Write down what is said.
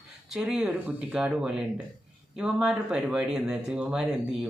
ചെറിയൊരു കുറ്റിക്കാട് പോലെയുണ്ട്. ഇവന്മാരുടെ പരിപാടി എന്താ വെച്ചാൽ ഇവന്മാരെന്ത് ചെയ്യും?